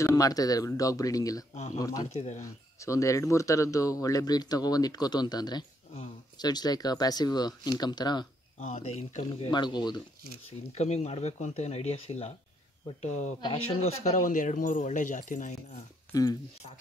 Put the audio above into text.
ಮಾಡ್ತಾ ಇದ್ದಾರೆ dog breeding ಎಲ್ಲ. ಮಾಡ್ತಿದ್ದಾರೆ. ಸೊ ಒಂದು 2-3 ಥರದ್ದು ಒಳ್ಳೆ ಬ್ರೀಡ್ ತೊಗೊಬಂದು ಇಟ್ಕೋತು ಅಂತಂದರೆ, so it's like passive income ಥರ. ಅದೇ ಇನ್ಕಮ್ಗೆ ಮಾಡ್ಕೋಬೋದು. ಇನ್ಕಮಿಗೆ ಮಾಡಬೇಕು ಅಂತ ಏನು ಐಡಿಯಾಸ್ ಇಲ್ಲ, ಬಟ್ ಪ್ಯಾಷನ್ಗೋಸ್ಕರ ಒಂದು 2-3 ಒಳ್ಳೆ ಜಾತಿ ನಾಯಿನ.